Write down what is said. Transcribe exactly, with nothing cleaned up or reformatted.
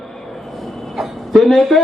ते नेते.